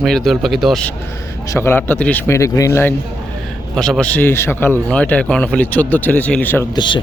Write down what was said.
মিনিটে দোয়েল পাখি 10, সকাল 8টা 30 মিনিটে গ্রিন লাইন, পাশাপাশি সকাল 9টায় কর্ণফুলী 14 ছেড়েছে ইলিশার উদ্দেশ্যে।